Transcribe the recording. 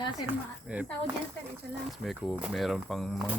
Sir, ang tawag yan, sir, isa lang. Meron pang.